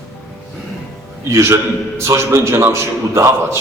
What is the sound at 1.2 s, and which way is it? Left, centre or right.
A man's voice, right.